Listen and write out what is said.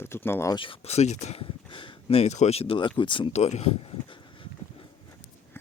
Тут на лавочках посидіти, не відходячи далеко від санаторію.